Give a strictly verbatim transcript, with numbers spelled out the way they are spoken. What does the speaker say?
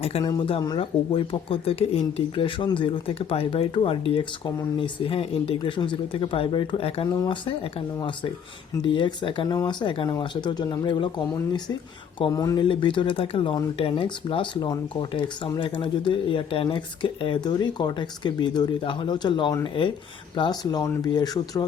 এখানের মধ্যে আমরা উভয় পক্ষ থেকে ইন্টিগ্রেশন জিরো থেকে pi by two R dx common নিছি। হ্যাঁ, ইন্টিগ্রেশন জিরো থেকে pi by two এখানেও আছে, এখানেও আছে, ডিএক্স এখানেও আছে, এখানেও আছে। তো জন্য আমরা এগুলো কমন নিছি। কমন নিলে ভিতরে থাকে ln tan x plus ln cot x। আমরা এখানে যদি ইয়া টেন এক্সকে এ ধরি, কট এক্সকে বি ধরি, তাহলে হচ্ছে ln a plus ln b এর সূত্র।